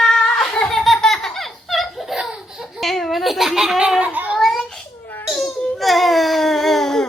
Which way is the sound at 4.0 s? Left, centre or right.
Right.